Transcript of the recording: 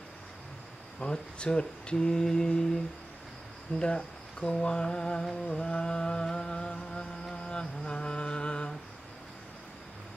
Aja di ndak kualat.